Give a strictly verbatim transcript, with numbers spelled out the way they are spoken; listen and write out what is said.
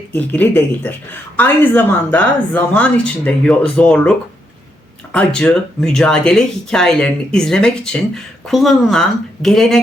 ilgili değildir. Aynı zamanda zaman içinde zorluk, acı, mücadele hikayelerini izlemek için kullanılan gelenek.